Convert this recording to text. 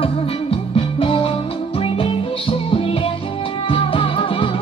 我为你生了。